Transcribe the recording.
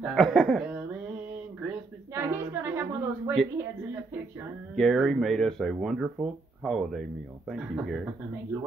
Coming, Christmas Now he's going to have one of those wavy heads in the picture. Gary made us a wonderful holiday meal. Thank you, Gary. Thank you.